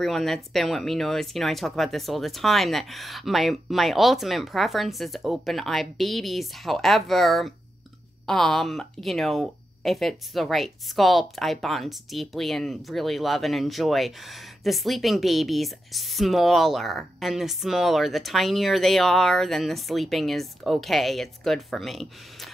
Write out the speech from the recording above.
Everyone that's been with me knows, you know, I talk about this all the time, that my ultimate preference is open eye babies. However, you know, if it's the right sculpt, I bond deeply and really love and enjoy the sleeping babies smaller, and the smaller, the tinier they are, then the sleeping is okay. It's good for me.